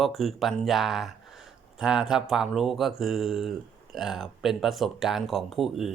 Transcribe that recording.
ก็คือปัญญา ถ้าความรู้ก็คือ เป็นประสบการณ์ของผู้อื่น